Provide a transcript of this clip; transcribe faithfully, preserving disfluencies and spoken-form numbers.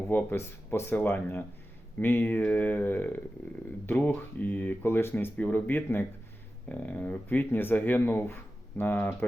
В опис посилання. Мій е, друг і колишній співробітник е, в квітні загинув на.